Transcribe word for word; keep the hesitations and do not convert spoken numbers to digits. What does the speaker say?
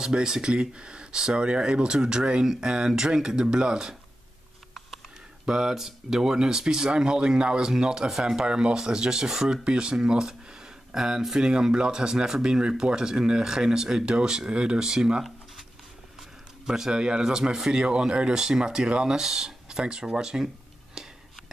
Basically, so they are able to drain and drink the blood. But the, the species I'm holding now is not a vampire moth, it's just a fruit-piercing moth, and feeding on blood has never been reported in the genus Eudos Eudocima. But uh, yeah, that was my video on Eudocima tyrannus. Thanks for watching.